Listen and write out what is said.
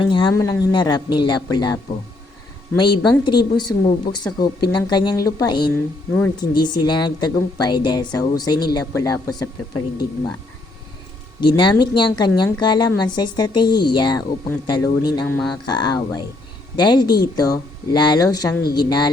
Hamon ang hinarap ni Lapu-Lapu. May ibang tribong sumubok sakupin ang kanyang lupain, ngunit hindi sila nagtagumpay dahil sa husay ni Lapu-Lapu sa pakikidigma. Ginamit niya ang kanyang kaalaman sa estratehiya upang talunin ang mga kaaway. Dahil dito, lalo siyang iginalang.